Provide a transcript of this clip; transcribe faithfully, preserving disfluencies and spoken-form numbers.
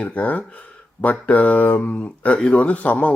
இருக்கேன். பட் இது வந்து செம்ம.